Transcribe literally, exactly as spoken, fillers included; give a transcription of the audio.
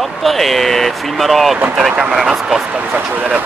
E filmerò con telecamera nascosta, vi faccio vedere.